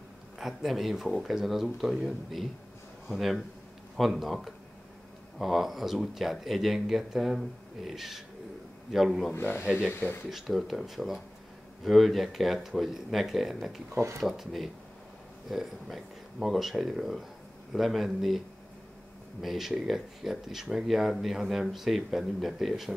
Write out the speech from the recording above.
Hát nem én fogok ezen az úton jönni, hanem annak az útját egyengetem, és gyalulom le a hegyeket, és töltöm föl a völgyeket, hogy ne kelljen neki kaptatni, meg magas hegyről lemenni, mélységeket is megjárni, hanem szépen ünnepélyesen.